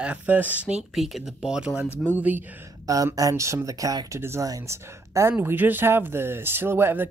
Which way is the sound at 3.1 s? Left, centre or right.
Right.